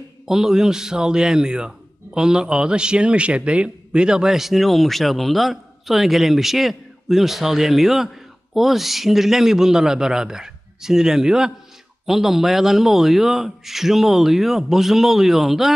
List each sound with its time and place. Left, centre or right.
0.3 s a man's voice: centre